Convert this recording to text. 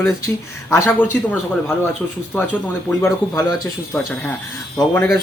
চলে এসেছি। আশা করছি তোমরা সকলে ভালো আছো, সুস্থ আছো, তোমাদের পরিবারও খুব ভালো আছে, সুস্থ আছে। আর হ্যাঁ, ভগবানের কাছে।